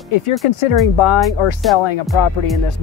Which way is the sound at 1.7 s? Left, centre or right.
Left.